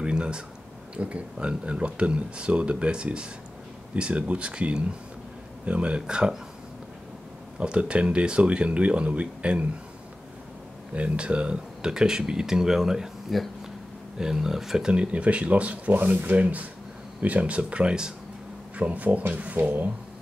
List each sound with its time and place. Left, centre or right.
0.0 s a sound: centre
0.9 s speech: right
7.5 s speech: right
11.0 s speech: right
14.9 s speech: right
18.8 s speech: right